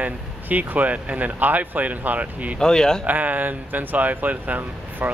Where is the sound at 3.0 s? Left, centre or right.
Right.